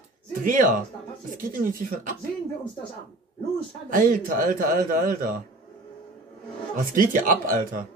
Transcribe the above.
Dreher, was geht denn jetzt hier von ab? Sehen wir uns das an. Lewis Hamilton. Alter, Alter, Alter, Alter. Was geht hier ab, Alter?